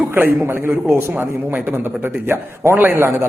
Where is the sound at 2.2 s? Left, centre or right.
Right.